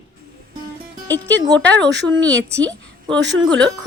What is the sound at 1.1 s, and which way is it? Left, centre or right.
Speech, centre.